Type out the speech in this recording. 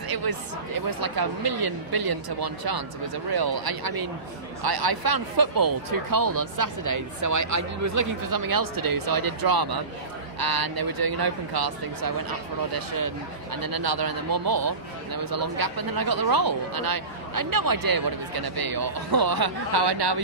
It was like a million billion to one chance. It was a real. I mean, I found football too cold on Saturdays, so I was looking for something else to do. So I did drama, and they were doing an open casting, so I went up for an audition, and then another, and then one more. And there was a long gap, and then I got the role. And I had no idea what it was going to be or how I'd now be.